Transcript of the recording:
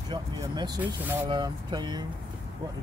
Drop me a message and I'll tell you what the